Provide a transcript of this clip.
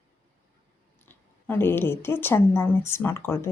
ನೋಡಿ, ಈ ರೀತಿ ಚೆನ್ನಾಗಿ ಮಿಕ್ಸ್ ಮಾಡ್ಕೊಳ್ಬೇಕು.